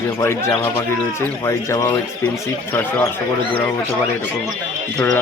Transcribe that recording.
যে white Java পাখি রয়েছে, হোয়াইট জাভাও এক্সপেন্সিভ, 600-800 করে জোড়াও হতে পারে এরকম ধরে।